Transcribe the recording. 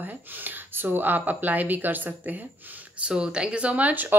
है। सो आप अप्लाई भी कर सकते हैं। So thank you so much.